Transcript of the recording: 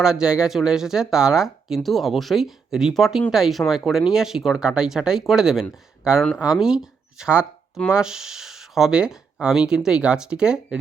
করার জায়গায় চলে এসেছে, তারা কিন্তু অবশ্যই রিপোর্টিংটা এই সময় করে নিয়ে শিকড় কাটাই ছাঁটাই করে দেবেন। কারণ আমি 7 মাস হবে আমি কিন্তু এই গাছটিকে।